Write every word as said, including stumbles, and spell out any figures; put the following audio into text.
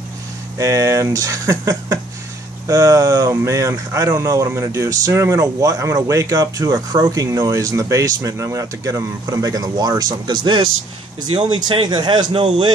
And oh man, I don't know what I'm gonna do. Soon I'm gonna wa- I'm gonna wake up to a croaking noise in the basement, and I'm gonna have to get them, put them back in the water or something, because this is the only tank that has no lid.